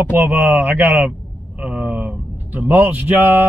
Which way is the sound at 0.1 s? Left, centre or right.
Right.